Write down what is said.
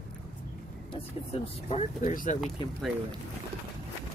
Let's get some sparklers that we can play with.